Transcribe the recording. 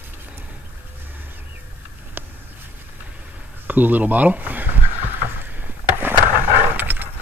Cool little bottle.